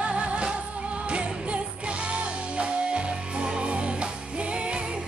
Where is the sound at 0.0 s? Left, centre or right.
Right.